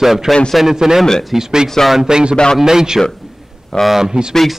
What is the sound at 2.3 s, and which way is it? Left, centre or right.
Speech, left.